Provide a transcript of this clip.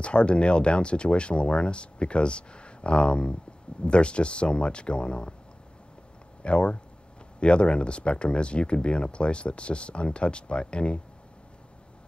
It's hard to nail down situational awareness because there's just so much going on. Or the other end of the spectrum is you could be in a place that's just untouched by any